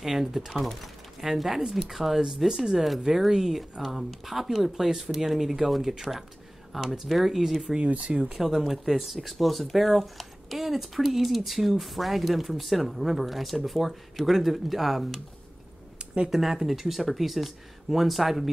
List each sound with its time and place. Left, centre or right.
0.5 s speech: centre
1.2 s speech: centre
7.7 s speech: right
8.4 s speech: centre
16.3 s speech: centre